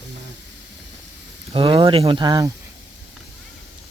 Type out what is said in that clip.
เออ ได้หนทาง